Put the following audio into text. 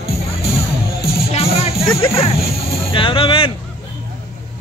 Cameraman.